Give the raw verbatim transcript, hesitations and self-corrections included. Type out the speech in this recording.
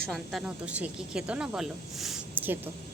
সন্তান হতো, সে কি খেত না বলো? খেত।